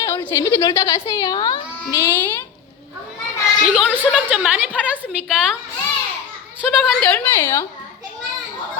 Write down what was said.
오늘 재밌게 놀다 가세요. 네. 여기 오늘 수박 좀 많이 팔았습니까? 네. 수박 한 대 얼마예요? 100만 원.